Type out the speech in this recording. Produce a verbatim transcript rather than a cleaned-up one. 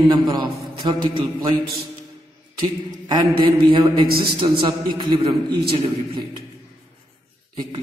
Number of theoretical plates, and then we have existence of equilibrium each and every plate.